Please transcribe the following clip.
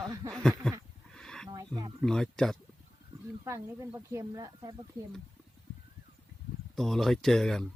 น้อยจัด น้อยจัด ยิงฝั่งนี้เป็นปลาเค็มแล้วใช้ปลาเค็ม โตแล้วค่อยเจอกัน